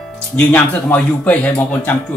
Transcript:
យើងញ៉ាំទៅកុំឲ្យយូរពេកហើយបងប្អូនចាំជួប។